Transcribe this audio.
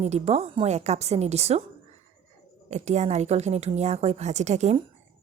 দিব। মই একাপ চেনি দিছোঁ। এতিয়া নাৰিকলখিনি ধুনীয়াকৈ ভাজি থাকিম।